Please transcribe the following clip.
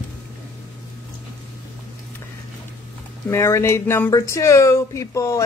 Marinade number 2, people.